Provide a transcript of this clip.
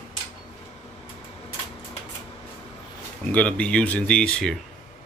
I'm gonna be using these here.